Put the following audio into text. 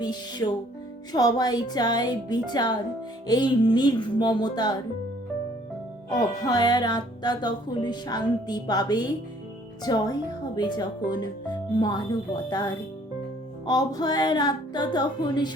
বিশ্ব, সবাই চায় বিচার এই নির্মমতার। অভয়ার আত্মা তখন শান্তি পাবে, জয় হবে যখন মানবতার। অভয়ার আত্মা তখন।